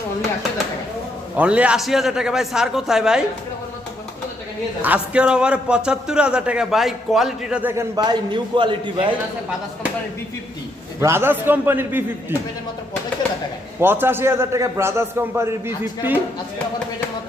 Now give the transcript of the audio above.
Only 80,000 টাকা। Only 80,000 টাকা। ভাই, স্যার কোথায় ভাই? আজকের অফার মাত্র 75,000 টাকা নিয়ে যান। আজকের ওভারে 75,000 টাকা। ভাই, কোয়ালিটিটা দেখেন ভাই, নিউ কোয়ালিটি ভাই। এখানে আছে বাজাজ কোম্পানির B50। Brothers কোম্পানির B50। পেয়ে মাত্র 85,000 টাকায়। 85,000 টাকা ব্রাদার্স কোম্পানির B50। আজকের অফার পেয়ে যান মাত্র।